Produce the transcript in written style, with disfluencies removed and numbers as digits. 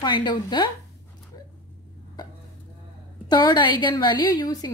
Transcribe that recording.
Find out the third eigenvalue using